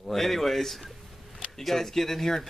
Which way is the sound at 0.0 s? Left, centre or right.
Centre.